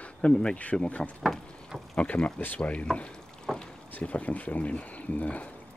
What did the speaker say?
Let me make you feel more comfortable. I'll come up this way and see if I can film him in the.